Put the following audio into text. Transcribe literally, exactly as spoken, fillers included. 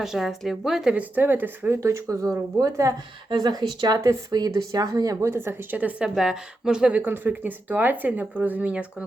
Жезлів. Будете відстоювати свою точку зору, будете захищати свої досягнення, будете захищати себе. Можливі конфліктні ситуації, непорозуміння з